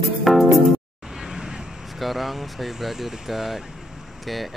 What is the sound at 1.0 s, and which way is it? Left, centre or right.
Vehicle, centre.